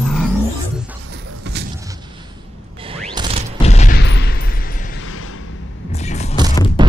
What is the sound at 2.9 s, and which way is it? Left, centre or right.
Mechanisms, centre.